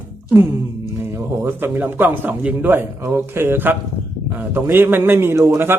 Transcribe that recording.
นี่โอ้โหมีลำกล้องส่องยิงด้วย โอเคครับ ตรงนี้มันไม่มีรูนะครับ